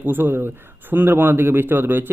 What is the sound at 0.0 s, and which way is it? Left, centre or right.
Speech, right.